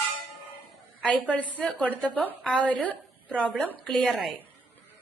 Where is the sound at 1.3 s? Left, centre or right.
Left.